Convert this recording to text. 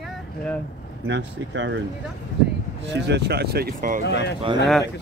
Yeah. Nasty Karen. She's trying to take your photograph. Yeah.